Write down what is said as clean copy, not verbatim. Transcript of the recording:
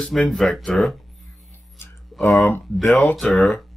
Vector, delta.